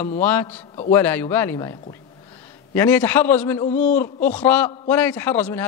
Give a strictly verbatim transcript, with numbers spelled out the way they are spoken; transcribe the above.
الأموات ولا يبالي ما يقول. يعني يتحرز من أمور أخرى ولا يتحرز من.